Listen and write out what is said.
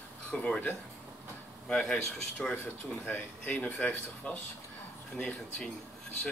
Geworden. Maar hij is gestorven toen hij 51 was, in 1966.